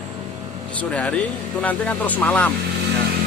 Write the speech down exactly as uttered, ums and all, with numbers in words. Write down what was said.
Di sore hari itu nanti kan terus malam. Ya.